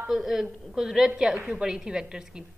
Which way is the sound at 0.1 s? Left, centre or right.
Centre.